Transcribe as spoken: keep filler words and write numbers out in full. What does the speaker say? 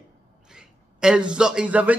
Elles ont, ils avaient.